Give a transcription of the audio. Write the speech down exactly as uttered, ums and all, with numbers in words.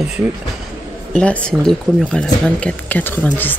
Vu, là, c'est une déco murale à vingt-quatre quatre-vingt-dix-neuf.